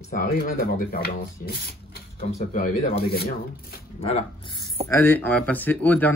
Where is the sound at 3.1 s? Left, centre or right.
Left.